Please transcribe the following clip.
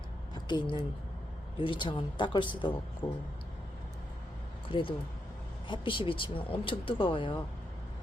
밖에 있는 유리창은 닦을 수도 없고, 그래도 햇빛이 비치면 엄청 뜨거워요.